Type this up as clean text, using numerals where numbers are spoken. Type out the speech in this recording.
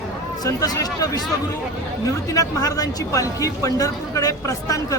संतश्रेष्ठ विश्वगुरू निवृत्तीनाथ महाराजांची पालखी पंढरपूरकडे प्रस्थान करत.